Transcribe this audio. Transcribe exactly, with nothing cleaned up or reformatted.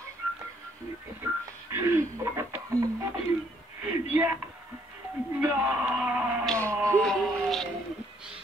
Yeah! No!